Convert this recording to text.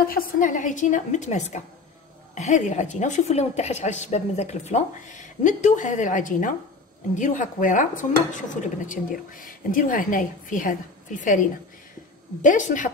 تحصلنا على عجينه متماسكة. هذه العجينة وشوفوا اللون تاعها شحال الشباب من ذاك ال flan. ندو هذه العجينة نديروها كويره، ثم شوفوا البنات نديروها هنايا في هذا في الفرينة باش نحط.